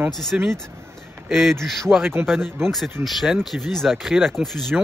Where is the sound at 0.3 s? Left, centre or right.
Centre.